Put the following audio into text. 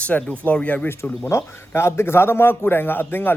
တို့ Florian Wirtz တို့လိုပေါ့နော်ဒါအသစ်ကစားသမားကိုယ်တိုင်ကအသင်းက